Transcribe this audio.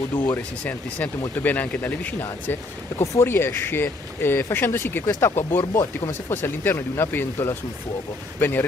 Odore si sente molto bene anche dalle vicinanze, ecco, fuoriesce facendo sì che quest'acqua borbotti come se fosse all'interno di una pentola sul fuoco. Bene, in